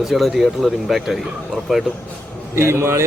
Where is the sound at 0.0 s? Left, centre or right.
Centre.